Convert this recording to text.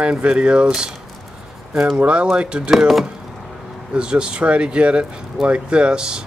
Videos, and what I like to do is just try to get it like this.